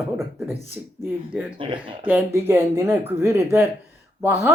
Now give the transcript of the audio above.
Avradını siktiğim der. Kendi kendine küfür eder. Bahar.